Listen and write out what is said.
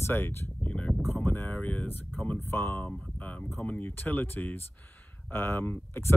Sage, you know, common areas, common farm, common utilities, etc.